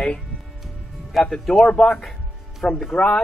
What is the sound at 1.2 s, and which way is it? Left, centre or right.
Speech, centre.